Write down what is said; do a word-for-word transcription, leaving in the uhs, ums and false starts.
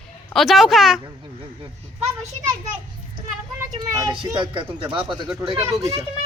ओ, जाऊ का? बाबा, शेतात जाय. तुम्हाला कोणाची माया? अगं, शेतात का तुमच्या बापाचं गटोड आहे का दोघीच्या?